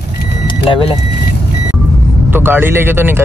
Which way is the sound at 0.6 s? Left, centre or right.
Centre.